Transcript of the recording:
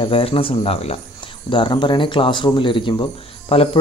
Awareness ഉണ്ടാവില്ല. ഉദാഹരണം പറയുകയാണെങ്കിൽ ക്ലാസ് റൂമിലിരിക്കുമ്പോൾ പലപ്പോഴും.